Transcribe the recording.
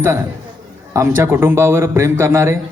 आमच्या कुटुंबावर प्रेम करणारे.